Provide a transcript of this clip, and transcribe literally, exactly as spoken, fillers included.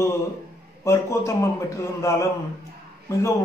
வர்க்கோத்தமம் பெற்றிருந்தாலும் மிகவும்.